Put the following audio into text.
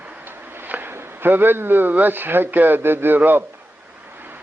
Fevellü veçheke dedi Rab.